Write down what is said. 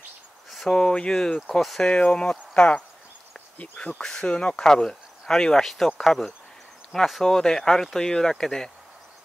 そういう個性を持った複数の株、あるいは一株がそうであるというだけで。